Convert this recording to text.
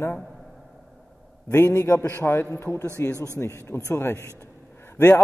Weniger bescheiden tut es Jesus nicht und zu Recht. Wer